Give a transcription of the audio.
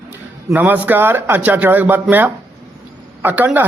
नमस्कार, आजच्या ठळक बातम्या. अखंड.